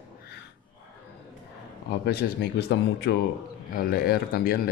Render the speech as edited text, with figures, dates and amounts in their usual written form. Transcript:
A veces me gusta mucho leer también.